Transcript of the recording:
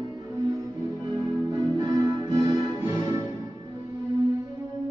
(no speech)